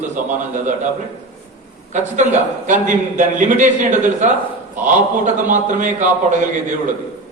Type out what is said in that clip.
సమానం కదా ఆ టాబ్లెట్ ఖచ్చితంగా. కానీ దాని లిమిటేషన్ ఏంటో తెలుసా? ఆ పూటకు మాత్రమే కాపాడగలిగే దేవుడు అది.